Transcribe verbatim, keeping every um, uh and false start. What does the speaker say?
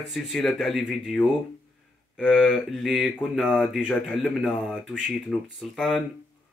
السلسلة تاع les vidéos آه، اللي كنا déjà تعلمنا توشية نوبة السلطان.